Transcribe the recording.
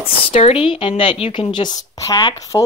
It's sturdy and that you can just pack full